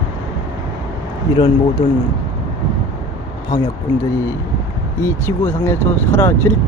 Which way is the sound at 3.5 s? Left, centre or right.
Centre.